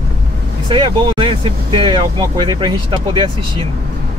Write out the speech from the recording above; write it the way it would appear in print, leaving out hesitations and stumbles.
Isso aí é bom, né? Sempre ter alguma coisa aí pra gente tá poder assistindo.